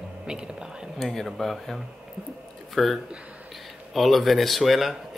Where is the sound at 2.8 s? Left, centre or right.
Centre.